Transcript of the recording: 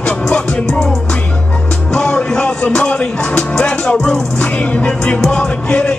A fucking movie. Party, hustle, money, that's our routine. If you wanna get it,